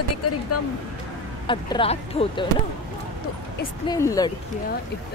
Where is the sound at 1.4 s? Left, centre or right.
Centre.